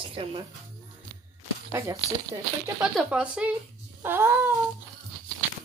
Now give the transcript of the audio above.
Comment? Regarde ça, j'étais pas capable de penser. Ah!